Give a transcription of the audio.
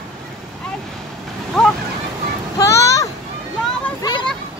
हाँ।